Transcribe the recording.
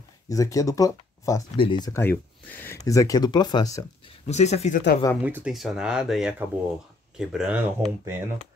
Isso aqui é dupla face. Beleza, caiu. Isso aqui é dupla face, ó. Não sei se a fita tava muito tensionada e acabou quebrando, rompendo.